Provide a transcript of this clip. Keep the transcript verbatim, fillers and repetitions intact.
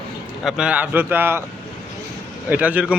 আপনার আর্দ্রতা এটা যেরকম।